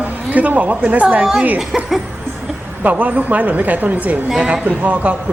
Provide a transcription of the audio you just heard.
คือต้องบอกว่าเป็นนักแสดงที่ แบบว่าลูกไม้หล่นไม่ไกลต้นจริงๆนะครับคุณพ่อก็คุณ